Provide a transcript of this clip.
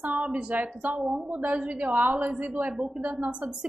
A objetos ao longo das videoaulas e do e-book da nossa disciplina.